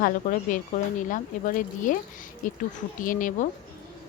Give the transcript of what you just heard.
ভালো করে বের করে নিলাম। এবারে দিয়ে একটু ফুটিয়ে নেব।